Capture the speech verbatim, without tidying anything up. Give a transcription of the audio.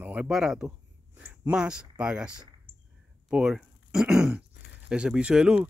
No es barato, más pagas por el servicio de luz.